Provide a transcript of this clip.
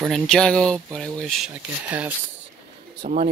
For Ninjago, but I wish I could have some money.